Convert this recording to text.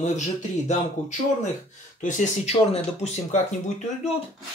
FG3 дамку черных. То есть, если черные, допустим, как-нибудь уйдут,